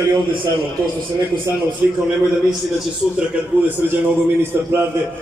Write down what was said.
Ovde sa mnom. To što se neko sa mnom slikao, nemoj da misli da će sutra kad bude Srđan Nogo ministar pravde.